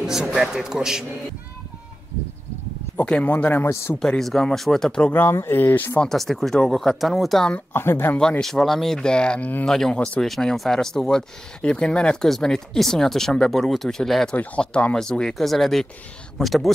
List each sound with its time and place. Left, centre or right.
0.0 s a man's voice: centre
3.1 s speech: centre
4.2 s speech: centre
5.1 s speech: left
5.9 s speech: centre
7.7 s speech: left
8.2 s speech: centre
9.9 s speech: centre
10.2 s speech: centre
14.3 s speech: left; by 16.7 s centre